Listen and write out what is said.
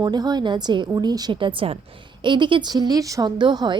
মনে হয় না যে উনি সেটা চান। এইদিকে ঝিল্লির সন্দেহ হয়।